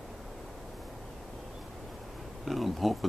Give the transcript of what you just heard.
Now I'm hoping